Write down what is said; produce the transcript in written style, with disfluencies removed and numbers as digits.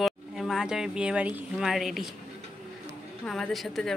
মা যাবে বিয়ে বাড়ি, মা রেডি, আমাদের সাথে যাবে।